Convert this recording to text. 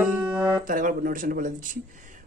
তার একবার নোটেশনটা বলে দিচ্ছি।